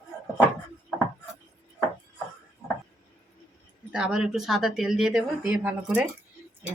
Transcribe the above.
আবার একটু সাদা তেল দিয়ে দেবো, দিয়ে ভালো করে।